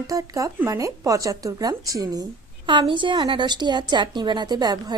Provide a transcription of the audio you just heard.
3 cup মানে 75 গ্রাম চিনি। আমি যে আনারসটি আজ চাটনি বানাতে ব্যবহার